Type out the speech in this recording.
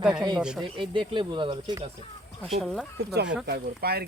দেখেন দর্শক। এই দেখলে বোঝা যাবে, ঠিক আছে। মাশাআল্লাহ। খুব চমৎকার গরু, পায়ের।